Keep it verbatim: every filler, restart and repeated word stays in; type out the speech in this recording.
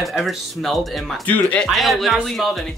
I've ever smelled in my... Dude, it, I have literally not smelled anything.